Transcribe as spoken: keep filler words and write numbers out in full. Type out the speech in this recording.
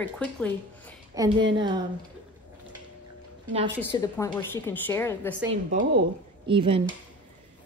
Quickly. And then um, now she's to the point where she can share the same bowl even.